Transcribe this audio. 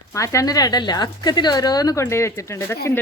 മാറ്റാനൊരു ഇടല്ല, അക്കത്തിൽ ഓരോന്ന് കൊണ്ടുപോയി വെച്ചിട്ടുണ്ട്. ഇതൊക്കെ.